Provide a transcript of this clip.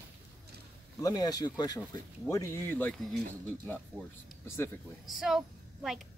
Let me ask you a question real quick. What do you like to use the loop knot for specifically? So, like,